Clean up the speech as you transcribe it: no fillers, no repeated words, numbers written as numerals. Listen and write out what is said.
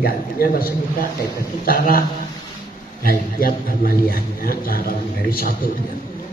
Gantinya bahasa kita kaifiat itu cara, kaifiat amaliyahnya, cara dari satu ya.